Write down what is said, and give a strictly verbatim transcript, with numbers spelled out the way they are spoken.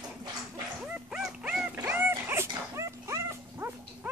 (no speech)